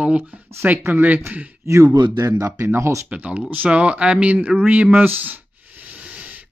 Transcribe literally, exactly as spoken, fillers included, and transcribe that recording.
Secondly, you would end up in a hospital. So, I mean, Remus.